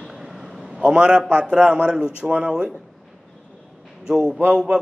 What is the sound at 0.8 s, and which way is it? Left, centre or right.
A man's voice, right.